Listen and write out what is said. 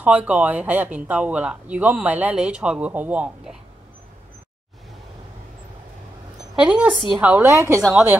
開蓋喺入邊兜噶啦。如果唔係咧，你啲菜會好黃嘅。喺呢個時候咧，其實我哋。